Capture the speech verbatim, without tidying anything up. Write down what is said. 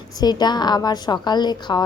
সেটা আবার সকালে খাওয়া।